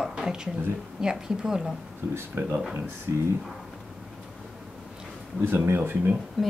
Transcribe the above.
Actually. Is it? Yeah, he poo a lot. So we spread out and see. This is a male or female? Male.